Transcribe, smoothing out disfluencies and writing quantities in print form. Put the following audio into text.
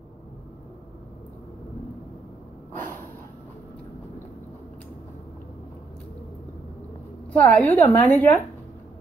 So are you the manager?